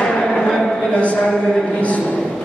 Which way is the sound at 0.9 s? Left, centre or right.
Left.